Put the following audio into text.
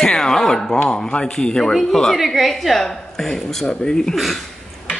Damn, I look bomb. High key. Here, wait, hold up. You did a great job. Hey, what's up, baby?